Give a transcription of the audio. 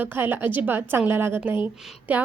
खायला अजिबात चांगला लागत नाही. त्या.